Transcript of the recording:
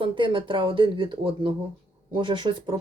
Сантиметра один від одного. Може, щось.